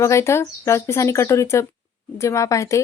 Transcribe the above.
बघा, इथं blouse piece आणि कटोरीचं जे माप आहे ते.